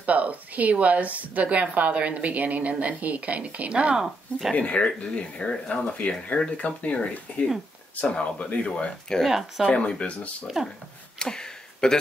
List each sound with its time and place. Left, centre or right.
0.0 s a woman's voice: right
3.9 s speech: centre
4.6 s speech: left
6.0 s speech: left
9.3 s speech: centre
9.7 s speech: left
10.6 s speech: centre
11.1 s a sound: centre